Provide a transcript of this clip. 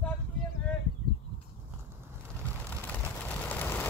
Startujemy!